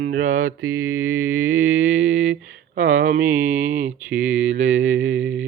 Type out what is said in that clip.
রাতি আমি ছিলে।